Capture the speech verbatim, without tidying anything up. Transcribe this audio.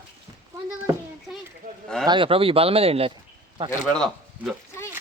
కాదు ప్రభు, ఈ బల్ల మీద ఏంటి లేదు. ఇక్కడ పెడదాం ఇదిగో.